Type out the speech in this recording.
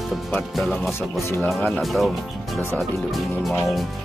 Tepat dalam masa persilangan atau pada saat induk ini mau